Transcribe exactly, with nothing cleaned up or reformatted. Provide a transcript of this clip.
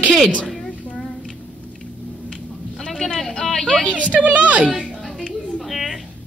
Kid! And I'm gonna. Oh, yeah. How are you still alive?